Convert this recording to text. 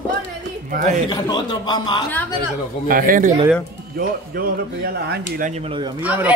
Oiga, el otro pa' más. A Henry lo dio. Yo lo pedí a la Angie y la Angie me lo dio a mí. Yo me lo